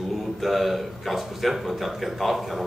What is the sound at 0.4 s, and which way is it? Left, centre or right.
A man's voice, centre.